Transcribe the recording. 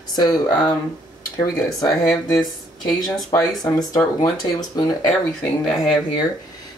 So here we go. So I have this Cajun spice. I'm gonna start with 1 tablespoon of everything that I have here.